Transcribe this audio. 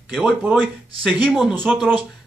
Que hoy por hoy seguimos nosotros.